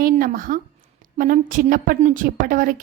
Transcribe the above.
నమః. మనం చిన్నప్పటి నుంచి ఇప్పటి వరకు.